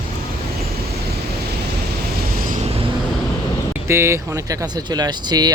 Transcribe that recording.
দেখতে অনেকটা কাছে চলে আসছি।